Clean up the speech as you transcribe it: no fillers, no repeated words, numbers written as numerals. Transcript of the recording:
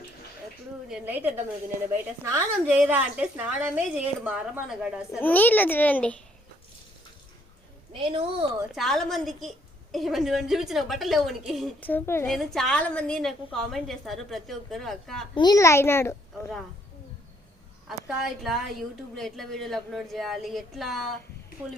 ఎప్పుడు నేను లైట్ వేద్దాం అనుకున్నాను. బయట స్నానం చేయరా అంటే స్నానమే చేయడు మా అరమానగాడు అసలు. నీళ్ళు చూడండి. నేను చాలా మందికి ఏమన్నా చూపించిన బట్టలు లేవు మనకి. చూపిరా. నేను చాలా మంది నాకు కామెంట్ చేస్తారు ప్రతి ఒక్కరు, అక్క నీళ్ళు అయినాడు. అవురా అక్క, ఇట్లా యూట్యూబ్లో ఎట్లా వీడియోలు అప్లోడ్ చేయాలి, ఎట్లా ఫుల్.